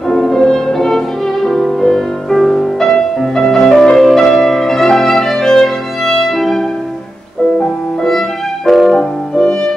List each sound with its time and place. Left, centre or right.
0.1 s music: centre
8.0 s music: centre